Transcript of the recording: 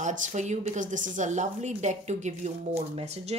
Cards for you, because this is a lovely deck to give you more messages.